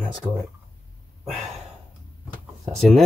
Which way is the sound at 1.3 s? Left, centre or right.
Centre.